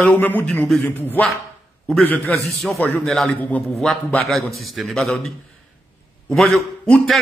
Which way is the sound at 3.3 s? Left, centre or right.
Centre.